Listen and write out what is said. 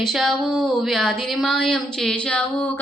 చేశావు, వ్యాధిని మాయం చేశావు.